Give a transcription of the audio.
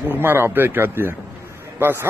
Bûk me ra pê ketiye. Bes.